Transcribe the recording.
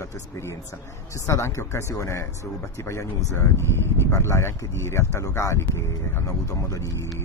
La tua esperienza. C'è stata anche occasione su Battipaglia News di parlare anche di realtà locali che hanno avuto modo di